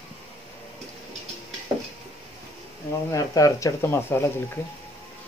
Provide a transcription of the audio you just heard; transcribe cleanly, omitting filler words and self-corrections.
നമ്മൾ നേരത്തെ അരച്ചെടുത്ത മസാല ഇതിലേക്ക്.